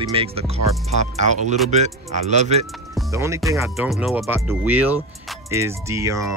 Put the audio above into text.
It makes the car pop out a little bit. I love it. The only thing I don't know about the wheel is the